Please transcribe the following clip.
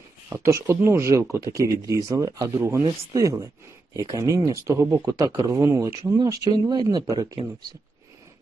Отож одну жилку таки відрізали, а другу не встигли, і каміння з того боку так рвонуло човна, що він ледь не перекинувся.